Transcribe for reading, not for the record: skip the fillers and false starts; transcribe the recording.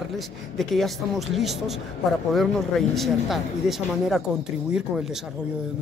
De que ya estamos listos para podernos reinsertar y de esa manera contribuir con el desarrollo de